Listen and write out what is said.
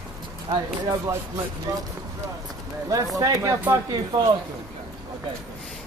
Hey, you have like Let's take a fucking photo. Okay.